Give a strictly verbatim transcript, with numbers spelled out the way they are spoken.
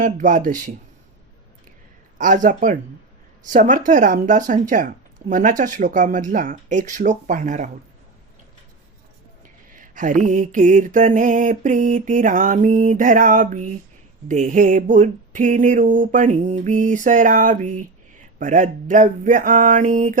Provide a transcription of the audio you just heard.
द्वादशी. आज आपण समर्थ रामदासांच्या मनाच्या श्लोकामधला एक श्लोक पाहणार आहोत. हरी कीर्तने प्रीती रामी धरावी, देहे बुद्धी निरूपणी विसरावी, परद्रव्य आणि.